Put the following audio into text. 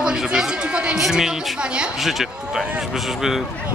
Żeby zmienić życie tutaj, żeby